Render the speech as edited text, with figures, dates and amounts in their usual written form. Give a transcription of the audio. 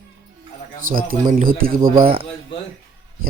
स्वाती म्हणली होती की बाबा.